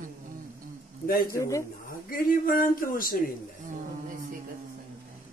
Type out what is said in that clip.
だいてもなければなんともすねえんだよ。生活するの。